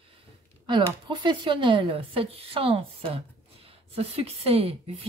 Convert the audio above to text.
Alors, professionnel, cette chance, ce succès